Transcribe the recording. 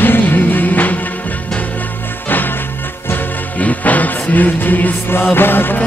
И подтверди слова.